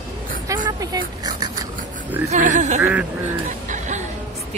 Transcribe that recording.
I'm happy. Feed me, feed me.